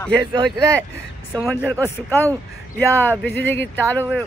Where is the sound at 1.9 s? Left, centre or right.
Centre.